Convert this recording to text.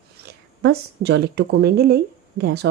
বাস জল একটু কমে গেলেই গ্যাস।